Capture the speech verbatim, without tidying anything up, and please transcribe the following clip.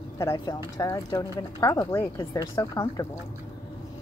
that I filmed. I don't even, probably, 'cause they're so comfortable.